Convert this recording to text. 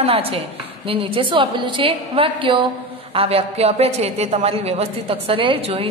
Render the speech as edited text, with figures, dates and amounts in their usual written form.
છે. ને નીચે શું આપેલું છે? વાક્યો. આ વાક્યો આપે છે તે તમારી વ્યવસ્થિત અક્ષરે જોઈ.